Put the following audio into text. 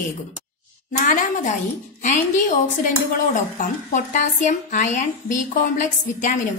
നാലാമതായി anti ഓക്സിഡന്റുകളോടൊപ്പം potassium, iron, B complex വിറ്റാമിനുകൾ.